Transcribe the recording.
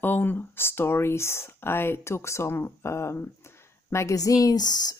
Own stories. I took some magazines,